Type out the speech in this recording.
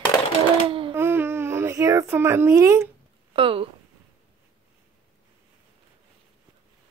I'm here for my meeting. Oh.